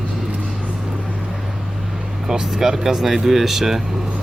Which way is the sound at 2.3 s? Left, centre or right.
Centre.